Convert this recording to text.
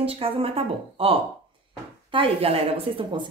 De casa, mas tá bom. Ó, tá aí, galera, vocês estão conseguindo?